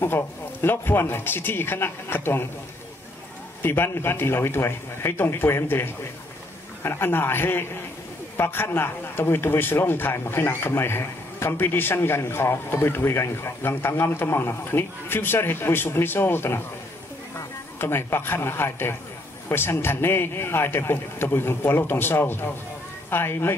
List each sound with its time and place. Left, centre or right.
0.0 s a man's voice: left
3.6 s a man's voice: left
17.7 s a man's voice: left